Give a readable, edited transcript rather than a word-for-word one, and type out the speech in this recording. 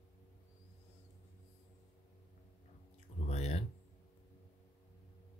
Lumayan.